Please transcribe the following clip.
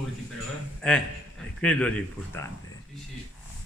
Però, eh. Quello è l'importante. Sì.